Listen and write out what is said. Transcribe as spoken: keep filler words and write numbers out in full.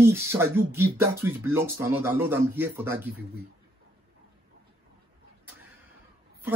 Shall you give that which belongs to another? Lord, I'm here for that giveaway.